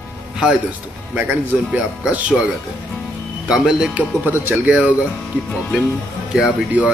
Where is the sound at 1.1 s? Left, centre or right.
Centre.